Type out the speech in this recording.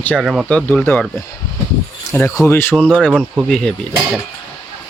চেয়ারের মতো দুলতে পারবে। এটা খুবই সুন্দর এবং খুবই হেভি, দেখেন।